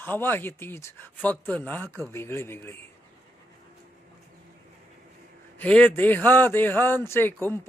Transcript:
हवा ही तीच, फक्त नाक वेगळे वेगळे. हे देहा देहांचे कुंप.